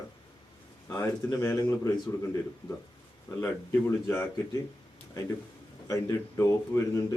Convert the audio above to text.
1000-ന്റെ മേലെ നിങ്ങൾ പ്രൈസ് കൊടുക്കേണ്ടി വരും. ഇതാ നല്ല അടിപൊളി ജാക്കറ്റ്, അതിന്റെ ടോപ്പ് വരുന്നുണ്ട്.